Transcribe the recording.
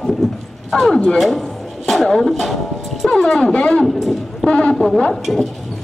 Oh, yes. Hello. No, no again. No for what?